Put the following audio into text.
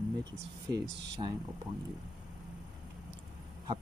Make his face shine upon you.